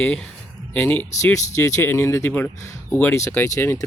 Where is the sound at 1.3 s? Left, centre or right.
Left.